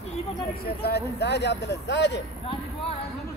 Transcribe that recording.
Сзади, сзади, Абдулла, сзади.